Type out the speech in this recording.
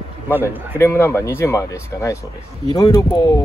まだフレームナンバー20までしかないそうです。いろいろこ